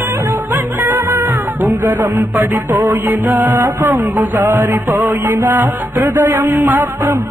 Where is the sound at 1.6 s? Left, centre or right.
Right.